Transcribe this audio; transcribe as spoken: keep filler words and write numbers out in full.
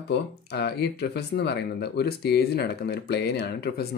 അപ്പോൾ ഈ ട്രിഫിൾസ് എന്ന് പറയുന്നത് ഒരു സ്റ്റേജിൽ നടക്കുന്ന ഒരു പ്ലേനാണ് ട്രിഫിൾസ്.